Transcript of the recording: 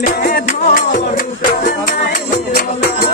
ধৰোতা নাই।